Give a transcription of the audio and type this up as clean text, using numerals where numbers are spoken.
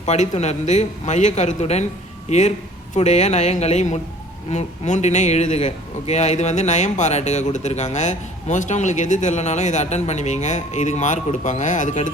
படித்துணர்ந்து மைய கருத்துடன் ஏற்புடைய நயங்களை மூன்றினை எழுதுக. ஓகே, இது வந்து நயம் பாராட்டுக கொடுத்துருக்காங்க. மோஸ்ட்டாக உங்களுக்கு எது தெரிலனாலும் இதை அட்டன் பண்ணி வைங்க, இதுக்கு மார்க் கொடுப்பாங்க. அதுக்கடுத்து.